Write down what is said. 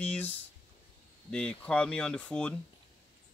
They call me on the phone.